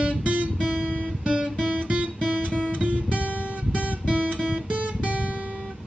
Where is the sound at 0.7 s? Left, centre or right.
Right.